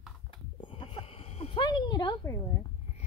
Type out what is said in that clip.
I'm finding it everywhere.